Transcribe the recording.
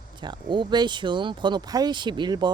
자, 오베슘 번호 81번.